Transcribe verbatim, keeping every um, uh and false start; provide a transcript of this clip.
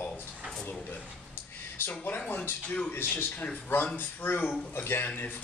A little bit. So what I wanted to do is just kind of run through again, if